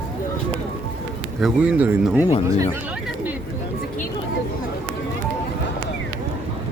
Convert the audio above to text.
외국인들이 너무 많네요.